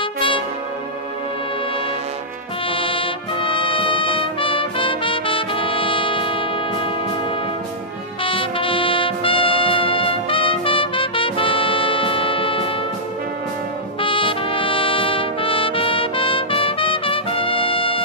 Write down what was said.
(no speech)